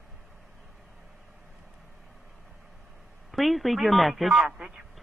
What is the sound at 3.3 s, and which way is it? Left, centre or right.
Speech, centre.